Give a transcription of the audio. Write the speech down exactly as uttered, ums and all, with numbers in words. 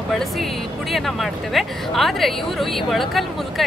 ಬಳಸಿ ಪುಡಿಯನ್ನು ಮಾಡ್ತೇವೆ. ಆದರೆ ಇವರು ಈ ಒಳಕಲ್ ಮೂಲಕ.